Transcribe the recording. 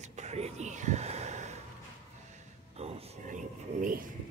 It's pretty. Oh, that ain't for me.